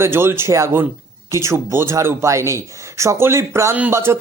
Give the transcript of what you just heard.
জ্বলছে আগুন, কিছু বোঝার উপায় নেই। সকলেই প্রাণ বাঁচাতে।